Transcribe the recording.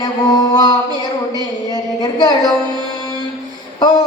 പോവാമിറുടെ അരികர்களுം.